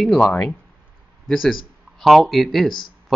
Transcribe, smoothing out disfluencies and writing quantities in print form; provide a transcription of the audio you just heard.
Line, this is how it is.